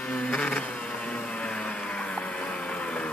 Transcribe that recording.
(no speech)